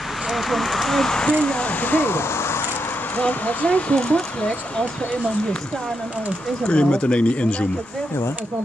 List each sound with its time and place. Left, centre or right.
0.3 s speech: centre
0.9 s speech: left
1.3 s speech: left
1.7 s speech: left
3.2 s speech: left
3.9 s speech: left
6.6 s speech: left